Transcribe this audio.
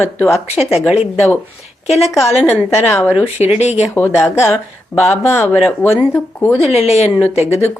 ಮತ್ತು ಅಕ್ಷತೆಗಳಿದ್ದವು. ಕೆಲ ಕಾಲ ನಂತರ ಅವರು ಶಿರಡಿಗೆ ಹೋದಾಗ ಬಾಬಾ ಅವರ ಒಂದು ಕೂದಲೆಳೆಯನ್ನು ತೆಗೆದುಕೊಂಡು.